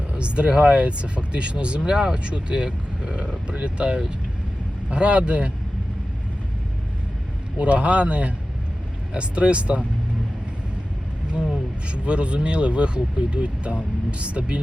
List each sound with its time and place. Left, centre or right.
0.1 s speech: right
7.6 s speech: right
11.9 s speech: right